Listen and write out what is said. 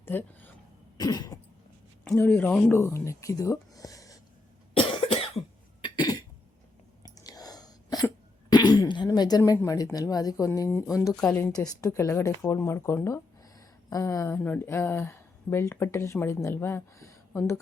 ನೋಡಿ, ರೌಂಡು ನೆಕ್ಕಿದು. ನಾನು ಮೆಜರ್ಮೆಂಟ್ ಮಾಡಿದ್ನಲ್ವ, ಅದಕ್ಕೆ 1.25 ಇಂಚಷ್ಟು ಕೆಳಗಡೆ ಫೋಲ್ಡ್ ಮಾಡಿಕೊಂಡು ನೋಡಿ, ಬೆಲ್ಟ್ ಪಟ್ಟಿ ಮಾಡಿದ್ನಲ್ವ, ಒಂದು.